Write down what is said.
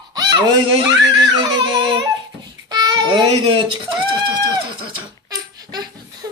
아이고, 아이고, 아이고, 아이고, 아이고, 아이고, 치카, 치카, 치카, 치카, 치카, 치카.